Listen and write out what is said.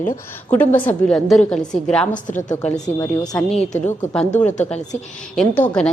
కుటుంబ సభ్యులు అందరూ కలిసి, గ్రామస్తులతో కలిసి మరియు సన్నిహితులు, బంధువులతో కలిసి ఎంతో ఘనంగా.